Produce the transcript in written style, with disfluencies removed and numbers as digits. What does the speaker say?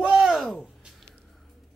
Whoa!